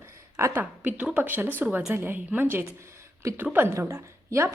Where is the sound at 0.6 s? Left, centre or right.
Centre.